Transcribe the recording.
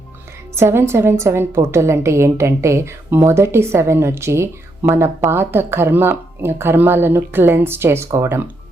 777 portal అంటే ఏంటంటే, మొదటి 7 వచ్చి మన పాత కర్మాలను క్లెన్స్ చేసుకోవడం.